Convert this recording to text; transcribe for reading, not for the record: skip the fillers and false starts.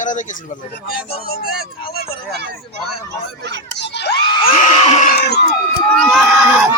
রেখেছিল।